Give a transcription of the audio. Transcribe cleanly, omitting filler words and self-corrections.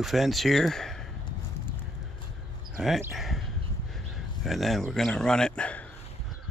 Fence here. All right, and then we're gonna run it.